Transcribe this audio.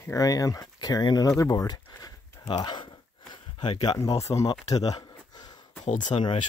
Here I am carrying another board. I'd gotten both of them up to the old Sunrise.